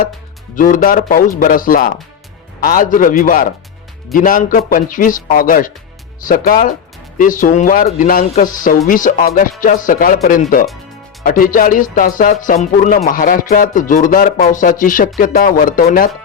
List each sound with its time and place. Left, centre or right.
0.5 s speech: left